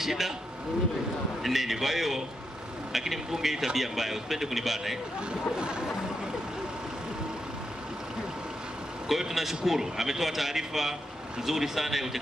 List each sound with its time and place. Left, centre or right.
0.0 s speech: centre
1.4 s a man's voice: centre
5.6 s speech: right
9.1 s a man's voice: centre